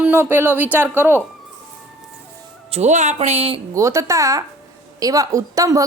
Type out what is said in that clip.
પેલો વિચાર કરો. જો આપણે ગોતતા એવા ઉત્તમ.